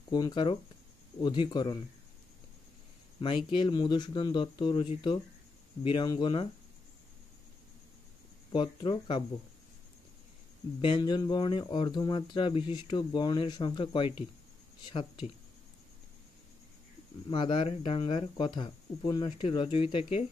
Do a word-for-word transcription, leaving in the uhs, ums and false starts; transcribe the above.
কোন কারক? অধিকরণ। মাইকেল মধুসূদন দত্ত রচিত বীরাঙ্গনা পত্র কাব্য। ব্যঞ্জনবর্ণে অর্ধমাত্রা বিশিষ্ট বর্ণের সংখ্যা কয়টি? সাতটি। মাদার ডাঙ্গার কথা উপন্যাসটির রচয়িতা কে?